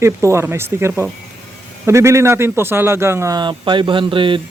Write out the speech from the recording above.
F2R, may sticker pa. Nabibili natin to sa halagang 500.